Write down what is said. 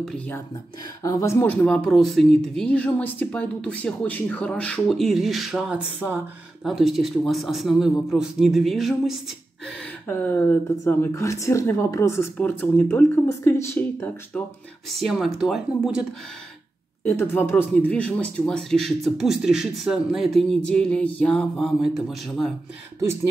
Приятно. Возможно, вопросы недвижимости пойдут у всех очень хорошо и решатся. Да, то есть, если у вас основной вопрос недвижимость, тот самый квартирный вопрос испортил не только москвичей, так что всем актуально будет. Этот вопрос недвижимости у вас решится. Пусть решится на этой неделе, я вам этого желаю. То есть